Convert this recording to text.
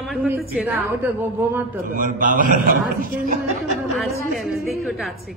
আমার কথা চেনা। না, ওটা বোমারটা দাও। তোমার বাবা। আজ কেন এত ভালো আজ কেন দেখি ওটা আছে।